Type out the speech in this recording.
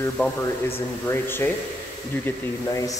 Rear bumper is in great shape. You do get the nice